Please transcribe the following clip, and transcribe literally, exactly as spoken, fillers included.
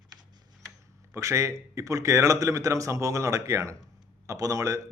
പക്ഷേ ഇപ്പോൾ കേരളത്തിലും ഇത്തരം സംഭവങ്ങൾ നടക്കുകയാണ്. അപ്പോൾ നമ്മൾ